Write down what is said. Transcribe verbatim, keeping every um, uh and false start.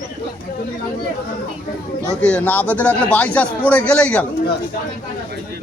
ওকে না বেঁধে রাখলে বাই চান্স পড়ে গেলেই গেল।